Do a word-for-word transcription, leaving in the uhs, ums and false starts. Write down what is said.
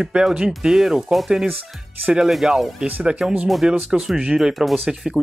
De pé o dia inteiro, qual tênis que seria legal? Esse daqui é um dos modelos que eu sugiro aí para você que fica.